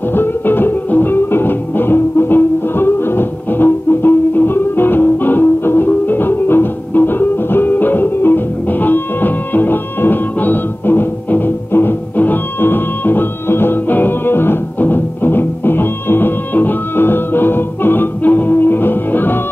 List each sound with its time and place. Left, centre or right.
0.1 s music: left